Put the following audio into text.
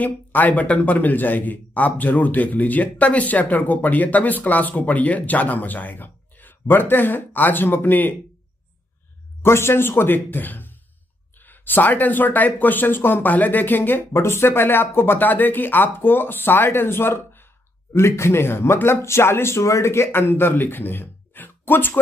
आई button पर मिल जाएगी, आप जरूर देख लीजिए, तब इस चैप्टर को पढ़िए, तब इस क्लास को पढ़िए, ज्यादा मजा आएगा। बढ़ते हैं, आज हम अपने क्वेश्चंस को देखते हैं। Short answer type questions को हम पहले देखेंगे, बट उससे पहले आपको बता दें कि आपको शॉर्ट आंसर लिखने हैं, मतलब 40 वर्ड के अंदर लिखने हैं। कुछ।